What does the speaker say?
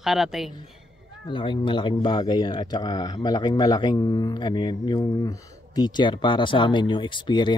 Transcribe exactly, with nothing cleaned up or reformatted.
Karating. Malaking malaking bagay yan at saka malaking malaking ano yun, yung teacher para sa amin yung experience.